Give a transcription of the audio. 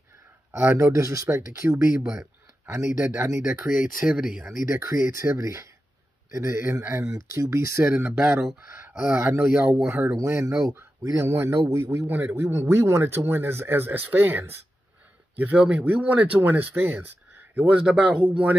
No disrespect to QB, but I need that creativity. I need that creativity. And QB said in the battle, I know y'all want her to win. No, we didn't want no. We wanted to win as fans. You feel me? We wanted to win as fans. It wasn't about who won.